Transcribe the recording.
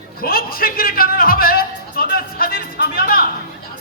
খুব শিগগিরই টানানো হবে তোদের ছাদের সামিয়ানা।